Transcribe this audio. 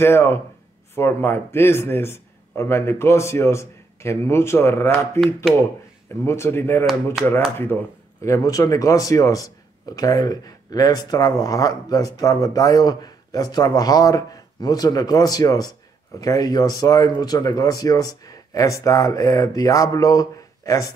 Tell for my business or my negocios que mucho rápido, mucho dinero, mucho rápido. Okay, muchos negocios. Okay, let's trabajar muchos negocios. Okay, yo soy muchos negocios. Está el diablo.